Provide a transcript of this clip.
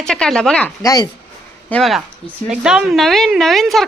काढला बघा गाईज, हे बघा, एकदम नवीन नवीन सारखं.